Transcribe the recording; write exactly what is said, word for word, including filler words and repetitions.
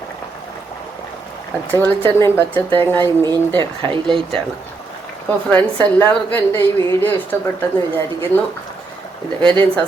പച്ച വെളിച്ചെണ്ണയും പച്ചത്തേങ്ങായും മീനിന്റെ ഹൈലൈറ്റാണ്. അപ്പോൾ ഫ്രണ്ട്സ്, എല്ലാവർക്കും എന്റെ ഈ വീഡിയോ ഇഷ്ടപ്പെട്ടെന്ന് വിചാരിക്കുന്നു. ഇതുവരെയും.